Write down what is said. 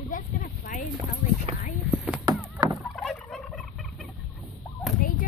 Just gonna fight until they die? They